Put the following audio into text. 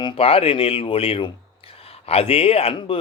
பாரினில் ஒளிரும். அதே அன்பு.